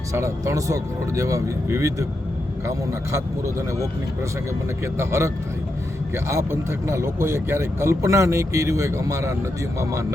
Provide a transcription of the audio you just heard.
350 કરોડ જેવા વિવિધ કામોના ખાતમુહૂર્ત અને ઓપનિંગ પ્રસંગે મને કહેતા હરખ થાય કે આ પંથકના લોકોએ ક્યારેય કલ્પના નહીં કરી હોય કે અમારા નદીમાં.